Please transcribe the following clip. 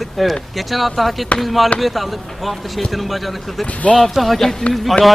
Evet. Geçen hafta hak ettiğimiz mağlubiyet aldık. Bu hafta şeytanın bacağını kırdık. Bu hafta hak ettiğiniz bir